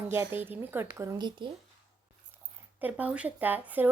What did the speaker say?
वांगी आता इथे मी कट करून घेते. तर पाहू शकता सर्व.